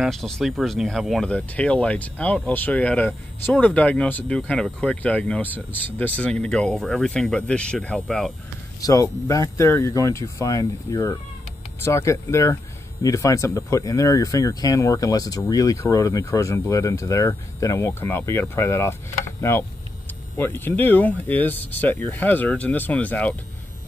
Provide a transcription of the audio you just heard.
International Sleepers and you have one of the tail lights out, I'll show you how to sort of diagnose it, do kind of a quick diagnosis. This isn't going to go over everything, but this should help out. So back there, you're going to find your socket there. You need to find something to put in there. Your finger can work unless it's really corroded and the corrosion bled into there, then it won't come out, but you got to pry that off. Now, what you can do is set your hazards, and this one is out.